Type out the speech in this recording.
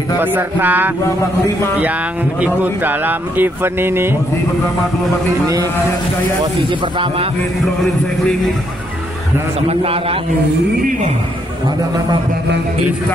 Peserta yang ikut dalam event ini. Ini posisi pertama. Sementara Ada nama Bambang.